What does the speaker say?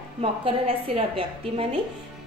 ମକର ରାଶିର ବ୍ୟକ୍ତିମାନେ।